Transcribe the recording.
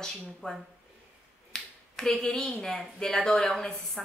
Crecherine della Doria 1,69.